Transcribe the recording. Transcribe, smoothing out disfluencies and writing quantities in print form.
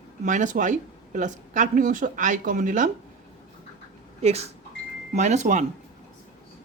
Minus Y plus কাল্পনিক অংশ I common নিলাম, x minus one.